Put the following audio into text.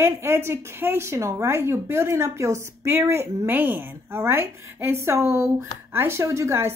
And educational, right? You're building up your spirit man, all right? And so I showed you guys.